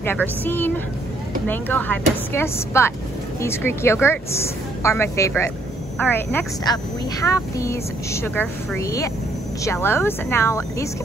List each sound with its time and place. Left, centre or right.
0.0 s a woman's voice: centre